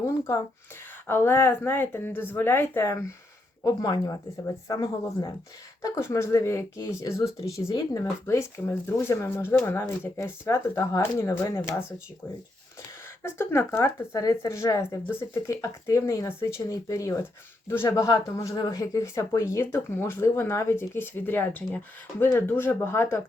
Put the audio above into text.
Подарунка. Але, знаєте, не дозволяйте обманювати себе, це саме головне. Також можливі якісь зустрічі з рідними, з близькими, з друзями, можливо, навіть якесь свято та гарні новини вас очікують. Наступна карта — це рицар жезлів, досить такий активний і насичений період. Дуже багато можливих якихось поїздок, можливо, навіть якісь відрядження. Буде дуже багато.